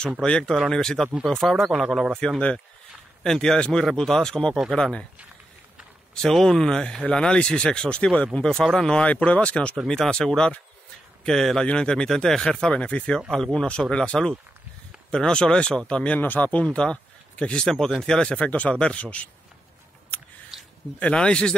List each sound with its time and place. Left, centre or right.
0.2 s a man's voice: centre
3.3 s speech: centre
3.5 s speech: left
6.3 s speech: centre
9.0 s speech: left
9.8 s speech: centre
13.3 s speech: centre
17.6 s speech: centre
18.4 s speech: left
21.0 s speech: left